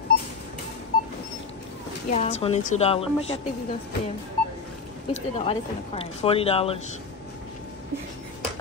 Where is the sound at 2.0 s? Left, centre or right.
Left.